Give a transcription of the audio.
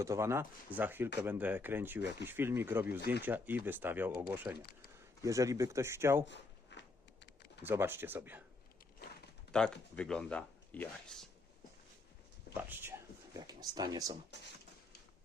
Gotowana. Za chwilkę będę kręcił jakiś filmik, robił zdjęcia i wystawiał ogłoszenie. Jeżeli by ktoś chciał, zobaczcie sobie. Tak wygląda Yaris. Patrzcie, w jakim stanie są.